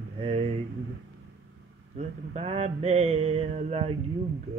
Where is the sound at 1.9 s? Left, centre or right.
Right.